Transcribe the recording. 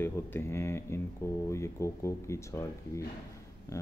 होते हैं, इनको ये कोको की छाल की।